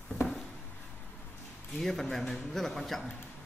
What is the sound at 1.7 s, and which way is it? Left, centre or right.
A man's voice, centre.